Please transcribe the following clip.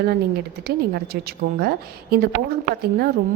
நீங்கள் எடுத்துகிட்டு நீங்கள் அரைச்சி வச்சுக்கோங்க. இந்த பவுடர் பார்த்திங்கன்னா ரொம்ப